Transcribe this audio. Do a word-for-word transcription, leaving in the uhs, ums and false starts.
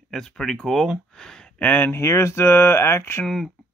It's pretty cool. And here's the action.